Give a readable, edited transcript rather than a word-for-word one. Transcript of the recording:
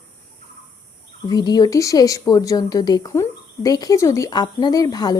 ভিডিওটি শেষ পর্যন্ত দেখুন। দেখে যদি আপনাদের ভালো